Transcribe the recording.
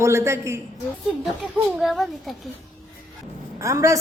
বলে থাকি। সিদ্ধকে হুঙ্গা বলে থাকি। আমরা।